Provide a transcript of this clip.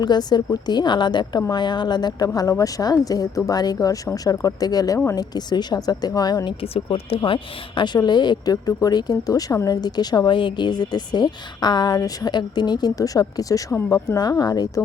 গাছের প্রতি আলাদা একটা মায়া, আলাদা একটা ভালোবাসা। যেহেতু বাড়িঘর সংসার করতে গেলেও অনেক কিছুই সাজাতে হয়, অনেক কিছু করতে হয়। আসলে একটু একটু করেই কিন্তু সামনের দিকে সবাই এগিয়ে যেতেছে, আর একদিনেই কিন্তু সব কিছু সম্ভব না। আর এই তো।